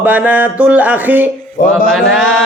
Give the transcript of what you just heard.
বানাতুল আখি।